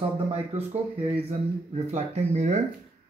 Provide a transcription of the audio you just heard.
Of the microscope, here is a reflecting mirror.